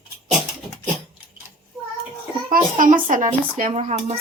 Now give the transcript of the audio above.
Pasta मसाला नसल्यामुळे हा.